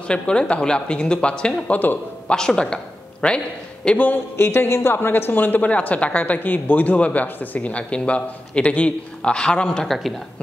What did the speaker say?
করে তাহলে আপনি কিন্তু পাচ্ছেন কত? 500 টাকা, রাইট? এবং এইটা কিন্তু আপনার কাছে মনে হতে পারে আচ্ছা টাকাটা কি বৈধভাবে আসতেছে কিনা, কিংবা এটা কি হারাম টাকা কিনা।